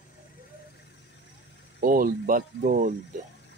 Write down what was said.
Old but gold.